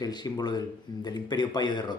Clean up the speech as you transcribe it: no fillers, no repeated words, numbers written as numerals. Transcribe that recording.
El símbolo del Imperio Payo derrotado.